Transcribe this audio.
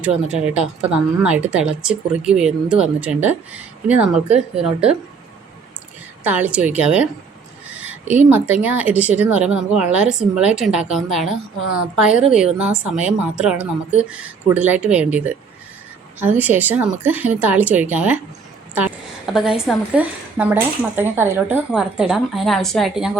വന്നിട്ടുണ്ട് കേട്ടോ. അപ്പോൾ നന്നായിട്ട് തിളച്ച് കുറുകി വെന്ത് വന്നിട്ടുണ്ട്. ഇനി നമുക്ക് ഇതിനോട്ട് താളിച്ചൊഴിക്കാവേ. ഈ മത്തങ്ങ എരിശ്ശേരി എന്ന് പറയുമ്പോൾ നമുക്ക് വളരെ സിമ്പിളായിട്ട് ഉണ്ടാക്കാവുന്നതാണ്. പയറ് വേവുന്ന ആ സമയം മാത്രമാണ് നമുക്ക് കൂടുതലായിട്ട് വേണ്ടിയത്. അതിനുശേഷം നമുക്ക് ഇനി താളിച്ചൊഴിക്കാവേ. അപ്പോൾ ഗൈസ്, നമുക്ക് നമ്മുടെ മത്തങ്ങ കറിയിലോട്ട് വറുത്തിടാം. അതിനാവശ്യമായിട്ട് ഞാൻ